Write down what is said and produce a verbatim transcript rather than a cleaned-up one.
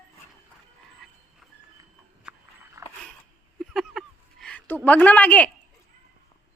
तू बघ ना मागे.